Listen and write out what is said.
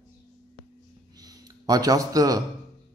Această